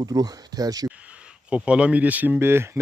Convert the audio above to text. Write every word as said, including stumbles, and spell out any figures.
رو ترکیب. خب حالا می‌رسیم به.